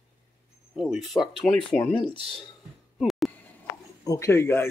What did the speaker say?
Holy fuck, 24 minutes. Ooh. Okay, guys.